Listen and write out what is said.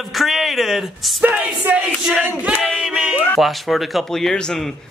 Created Space Station Gaming! Flash forward a couple years and